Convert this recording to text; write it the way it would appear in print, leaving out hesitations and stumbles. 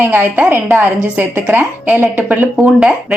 வெங்காயத்தை 2 அரிஞ்சு சேர்த்துக்கிறேன். 7-8 பல்லு பூண்டை